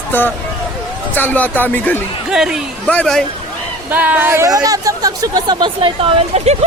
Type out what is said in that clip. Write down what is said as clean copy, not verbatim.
तर चाललो आता आम्ही घरी. घरी. Bye bye. Bye. Bye. आमचा तक्षू कसा बसलाय टॉवेल मध्ये.